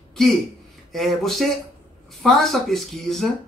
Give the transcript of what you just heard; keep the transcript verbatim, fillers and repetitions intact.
Que é, você faça a pesquisa.